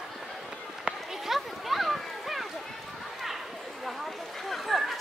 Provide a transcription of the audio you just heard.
Ik had het wel geraden. Je had het gegokt.